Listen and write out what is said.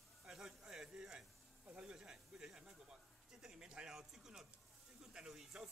爱头哎这哎，爱头这啥？买这啥？买500，这等于免刣啦，这棍哦，这棍等落去。